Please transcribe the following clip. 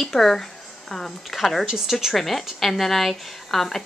Paper cutter just to trim it, and then I